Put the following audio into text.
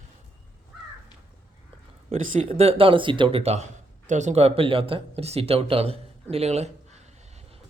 ഇതാണ് sit out കേട്ടോ. അത്യാവശ്യം കുഴപ്പമില്ലാത്ത ഒരു സിറ്റ് ഔട്ടാണ്. ഇതിൽ നിങ്ങൾ.